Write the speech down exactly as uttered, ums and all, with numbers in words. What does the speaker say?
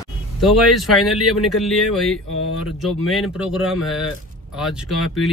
तो guys finally अब निकल लिए भाई, और जो मेन प्रोग्राम है आज का पीली।